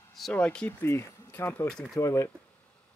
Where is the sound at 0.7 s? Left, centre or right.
Left.